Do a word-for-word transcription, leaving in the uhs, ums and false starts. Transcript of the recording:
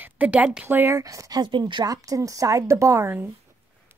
The dead player has been trapped inside the barn.